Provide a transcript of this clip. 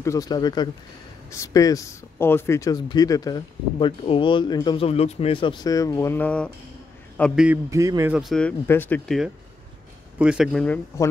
और स्लाविया का स्पेस और फीचर्स भी देता है, but overall in terms of looks मेरे हिसाब से वरना अभी भी मेरे हिसाब से बेस्ट दिखती है पूरे सेगमेंट में।